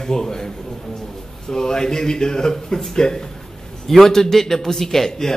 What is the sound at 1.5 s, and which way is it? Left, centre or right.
A man's voice, left.